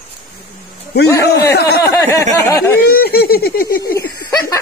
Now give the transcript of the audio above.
Ui.